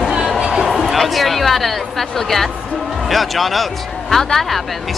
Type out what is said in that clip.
I hear you had a special guest. Yeah, John Oates. How'd that happen? He